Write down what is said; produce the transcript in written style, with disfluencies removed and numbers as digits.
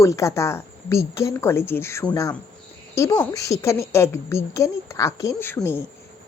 কলকাতা বিজ্ঞান কলেজের সুনাম এবং সেখানে এক বিজ্ঞানী থাকেন শুনে।